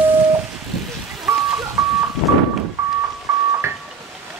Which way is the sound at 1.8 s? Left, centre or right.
Right.